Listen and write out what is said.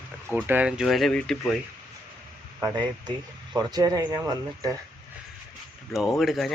കൂട്ടുകാരൻ ജുവലെ വീട്ടിൽ പോയി, കടയെത്തി. കുറച്ച് നേരമായി ഞാൻ വന്നിട്ട് ബ്ലോഗ് എടുക്കാൻ.